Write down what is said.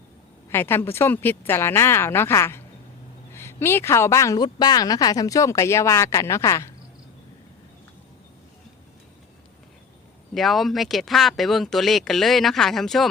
ให้ท่านผู้ชมพิจารณาเอาเนาะค่ะ มีเข่าบ้างรุดบ้างเนาะคะท่านผู้ชมก็อย่าว่ากันเนาะค่ะ เดี๋ยวแม่เกดภาพไปเบิ่งตัวเลขกันเลยเนาะค่ะท่านผู้ชม